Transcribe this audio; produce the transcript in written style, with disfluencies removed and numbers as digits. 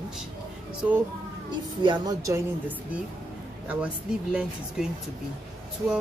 So if we are not joining the sleeve, our sleeve length is going to be 12.